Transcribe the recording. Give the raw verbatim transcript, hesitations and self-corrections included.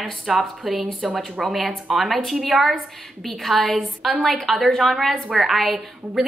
I've stopped putting so much romance on my T B Rs because unlike other genres where I really